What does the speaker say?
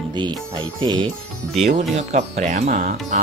అయితే దేవుని యొక్క ప్రేమ.